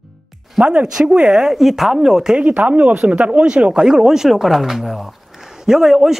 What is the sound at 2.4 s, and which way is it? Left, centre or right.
Speech, right.